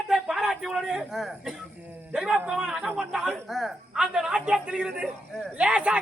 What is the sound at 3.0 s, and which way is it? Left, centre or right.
Speech, centre.